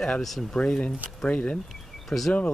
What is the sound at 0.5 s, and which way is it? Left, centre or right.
Speech, left.